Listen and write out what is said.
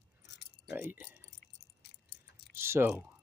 Right? So.